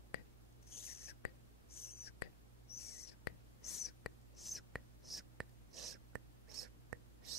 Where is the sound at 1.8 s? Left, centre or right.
Left.